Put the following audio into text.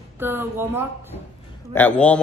The Walmart. At Walmart.